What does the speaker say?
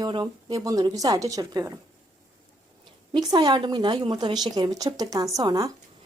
Ve bunları güzelce çırpıyorum. Mikser yardımıyla yumurta ve şekerimi çırptıktan sonra